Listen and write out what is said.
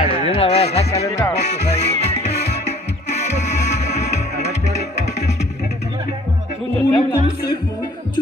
De una vez, sácale unas fotos ahí. Un consejo.